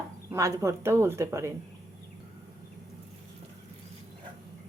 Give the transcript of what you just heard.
মাছ ভর্তাও বলতে পারেন।